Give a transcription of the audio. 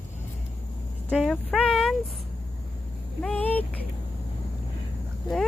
Dear friends, make.